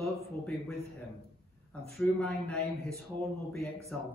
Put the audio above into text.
Love will be with him, and through my name his horn will be exalted.